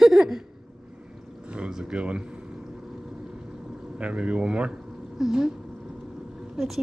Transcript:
That was a good one. All right, maybe one more. Mm-hmm. Let's see.